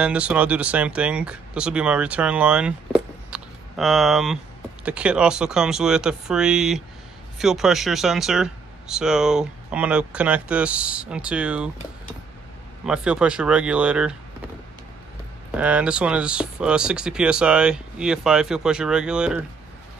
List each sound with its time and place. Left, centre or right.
0.0 s speech: centre
12.8 s speech: centre
15.5 s speech: centre